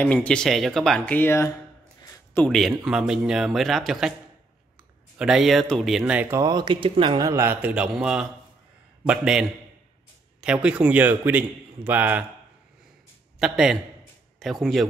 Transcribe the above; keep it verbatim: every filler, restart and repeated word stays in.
Mình chia sẻ cho các bạn cái tủ điện mà mình mới ráp cho khách. Ở đây tủ điện này có cái chức năng là tự động bật đèn theo cái khung giờ quy định và tắt đèn theo khung giờ.